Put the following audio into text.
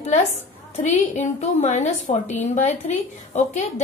Plus 3 into minus 14 by 3. Okay.